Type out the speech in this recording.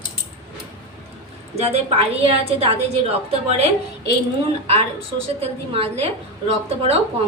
যাদের পাড়িয়ে আছে, তাদের যে রক্ত পড়ে, এই নুন আর সর্ষের তেল দিয়ে মাজলে রক্ত পড়াও কম।